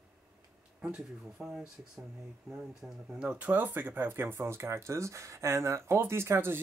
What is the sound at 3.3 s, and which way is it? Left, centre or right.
Speech, right.